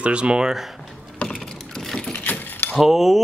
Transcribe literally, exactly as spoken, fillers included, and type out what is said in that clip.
There's more. Oh.